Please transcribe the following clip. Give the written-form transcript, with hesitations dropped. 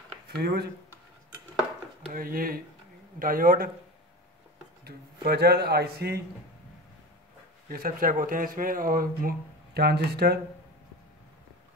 Fuse, ये diode, buzzer, IC, ये सब चेक होते हैं इसमें, और ट्रांजिस्टर।